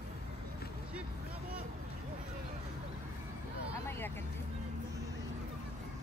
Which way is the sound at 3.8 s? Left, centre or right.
Centre.